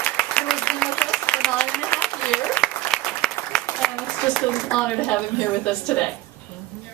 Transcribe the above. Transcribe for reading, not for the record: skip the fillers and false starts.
Who has been with us for 9.5 years. And it's just an honor to have him here with us today.